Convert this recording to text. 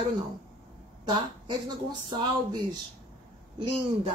Não. Tá? Edna Gonçalves, linda.